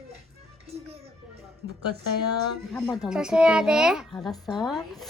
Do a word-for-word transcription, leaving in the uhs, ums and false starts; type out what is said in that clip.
묶었어요. 한 번 더 조심해야 돼. 알았어.